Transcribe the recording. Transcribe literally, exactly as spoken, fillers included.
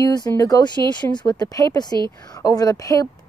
Used in negotiations with the papacy over the